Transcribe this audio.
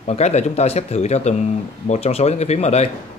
Bằng cách là chúng ta set thử cho từng một trong số những cái phím ở đây.